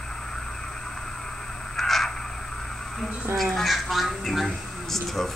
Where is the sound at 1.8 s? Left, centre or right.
Centre.